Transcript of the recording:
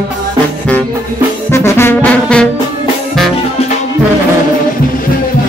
(no speech)